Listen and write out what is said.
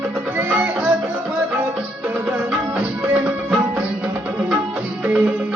ಜಯ ಅಧಮ ರಕ್ತ ರಂಜಿತೆ ಸುಜನ ಪೂಜಿತೆ.